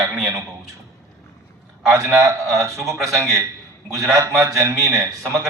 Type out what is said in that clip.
લાગણી અનુભવું છું. આજના શુભ પ્રસંગે ગુજરાતમાં જન્મીને સમગ્ર